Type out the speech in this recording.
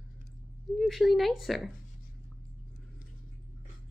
Usually nicer.